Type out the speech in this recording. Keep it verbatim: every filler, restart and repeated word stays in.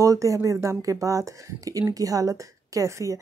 बोलते हैं फिर दम के बाद कि इनकी हालत कैसी है।